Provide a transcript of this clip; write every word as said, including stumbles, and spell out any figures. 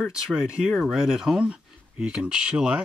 It's right here, right at home. You can chillax.